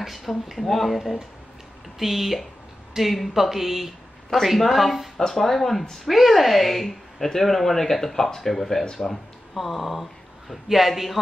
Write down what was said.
Actually pumpkin related. The Doom Buggy cream puff. That's what I want. Really? I do, and I want to get the pot to go with it as well. Aww. Yeah, the